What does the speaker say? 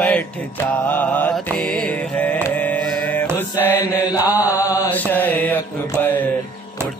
बैठ जाते हैं। हुसैन लाश अकबर।